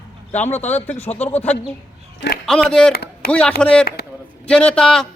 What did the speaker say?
তা আমরা তাদের থেকে সতর্ক থাকব। আমাদের দুই আসনের যে নেতা।